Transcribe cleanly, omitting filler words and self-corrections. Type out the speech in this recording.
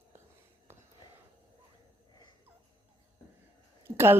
કાલ.